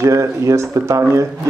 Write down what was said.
Gdzie jest pytanie,